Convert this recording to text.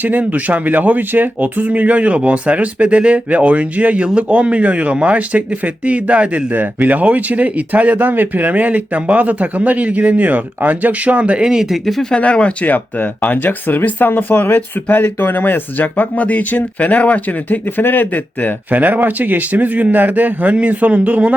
Dušan Vlahovic'e 30 milyon euro bonservis bedeli ve oyuncuya yıllık 10 milyon euro maaş teklif ettiği iddia edildi. Vlahovic ile İtalya'dan ve Premier Lig'den bazı takımlar ilgileniyor. Ancak şu anda en iyi teklifi Fenerbahçe yaptı. Ancak Sırbistanlı forvet Süper Lig'de oynamaya sıcak bakmadığı için Fenerbahçe'nin teklifini reddetti. Fenerbahçe geçtiğimiz günlerde Heung-min Son'un durumunu